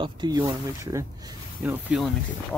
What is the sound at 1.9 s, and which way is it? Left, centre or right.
Speech, centre.